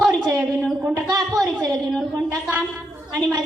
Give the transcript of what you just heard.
पोरीचं लगीन उरकून टाका, पोरीचं लगीन उरकून टाका. आणि माझं.